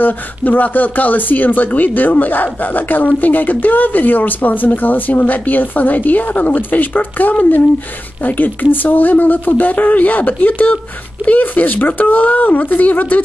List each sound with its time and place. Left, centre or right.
0.0 s speech: left